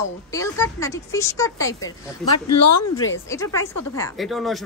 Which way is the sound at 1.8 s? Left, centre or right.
Left.